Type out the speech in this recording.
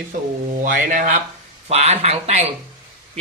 สวยๆนะครับ ฝาถังแต่ง